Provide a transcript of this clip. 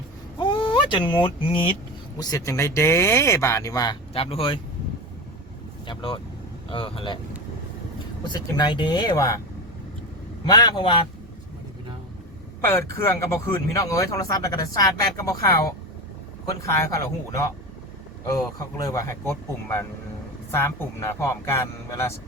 โอ้ย จนหงุดหงิด กูสิเฮ็ดจั่งใดเด้บาดนี้ว่า จับดูเฮ้ย จับโลด เออ หั่นแหละ กูสิเฮ็ดจั่งใดเด้ว่า มาเพราะว่า สวัสดีพี่น้อง เปิดเครื่องก็บ่ขึ้นพี่น้องเอ้ย โทรศัพท์แล้วก็ได้ชาร์จแบตก็บ่เข้า คนขายเขาละฮู้เนาะ เออ เขาก็เลยว่าให้กดปุ่มมันสามปุ่มนะพร้อมกัน เวลา